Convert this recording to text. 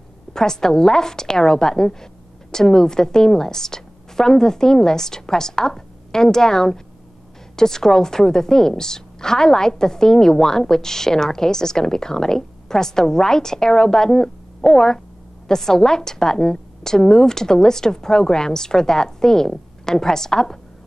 Press the left arrow button to move the theme list. From the theme list, press up and down to scroll through the themes. Highlight the theme you want, which in our case is going to be comedy. Press the right arrow button or the select button to move to the list of programs for that theme, and press up